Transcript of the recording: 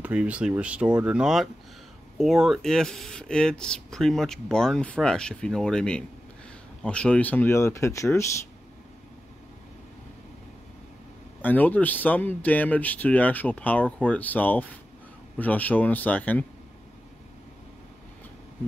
Previously restored or not, or if it's pretty much barn fresh, if you know what I mean. I'll show you some of the other pictures. I know there's some damage to the actual power cord itself, which I'll show in a second.